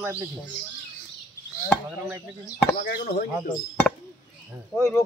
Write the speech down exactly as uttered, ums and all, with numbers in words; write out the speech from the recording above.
আমাকে এখনো হয়নি তো। ওই।